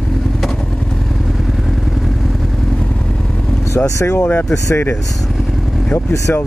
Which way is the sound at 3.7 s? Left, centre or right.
Left.